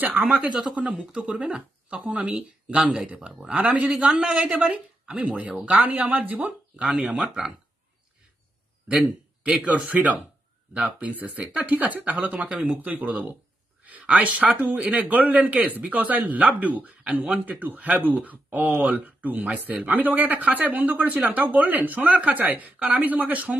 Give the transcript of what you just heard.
আমাকে যতক্ষণ না মুক্ত করবে না, তখন আমি গান গাইতে পারবো না। আর আমি যদি গান না গাইতে পারি, আমি মরে যাবো। গানই আমার জীবন, গানই আমার প্রাণ। Then take your freedom, the princess said. তা ঠিক আছে, তাহলে তোমাকে আমি মুক্তই করে দেবো। I shut you in a golden cage because I loved you and wanted to have you all to myself. আমি তোমাকে একটা খাঁচায় বন্ধ করেছিলাম, তাও গোল্ডেন, সোনার খাঁচায়, কারণ আমি তোমাকে।